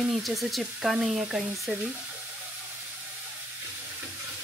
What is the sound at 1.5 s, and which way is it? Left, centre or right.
Frying, centre.